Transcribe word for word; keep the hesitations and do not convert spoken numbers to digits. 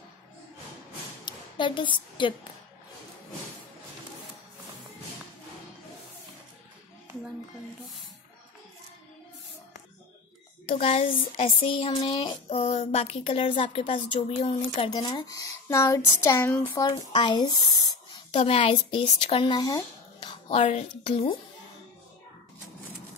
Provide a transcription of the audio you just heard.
That is tip. बंद कर दो। तो गाइस ऐसे ही हमें बाकी कलर्स आपके पास जो भी हो उन्हें कर देना है। Now it's time for eyes. तो हमें आईज पेस्ट करना है और ग्लू।